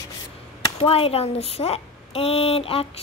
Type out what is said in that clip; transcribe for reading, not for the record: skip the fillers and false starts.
Quiet on the set and action.